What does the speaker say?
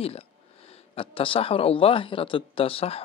التصحر أو ظاهرة التصحر.